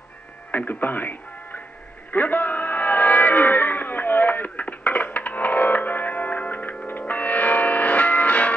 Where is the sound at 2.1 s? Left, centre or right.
Left.